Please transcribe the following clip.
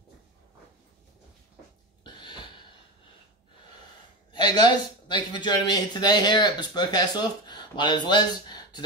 Hey guys, thank you for joining me today here at Bespoke Airsoft. My name is Wes.